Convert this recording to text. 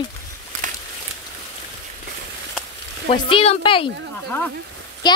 Pues sí, don Pey. Ajá. ¿Qué